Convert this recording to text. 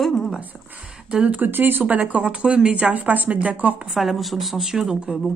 Bon, bah ça. D'un autre côté, ils sont pas d'accord entre eux, mais ils n'arrivent pas à se mettre d'accord pour faire la motion de censure. Donc, bon.